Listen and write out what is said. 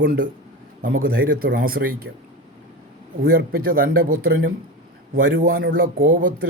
കൊണ്ട് നമുക്ക് ധൈര്യത്തോടെ ആശ്രയിക്കാം. ഉയർപ്പിച്ച തന്റെ പുത്രനും വരുവാനുള്ള കോപത്തിൽ.